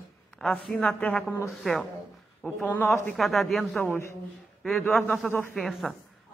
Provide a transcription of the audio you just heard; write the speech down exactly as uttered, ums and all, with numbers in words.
assim na terra como no céu. O pão nosso de cada dia nos dá hoje. Perdoa as nossas ofensas,